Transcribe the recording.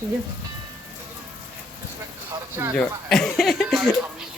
જો. જો.